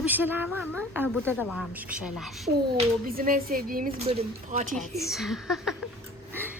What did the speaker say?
Bir şeyler var mı? Aa, burada da varmış bir şeyler. Oo, bizim en sevdiğimiz bölüm. Fatih. Evet.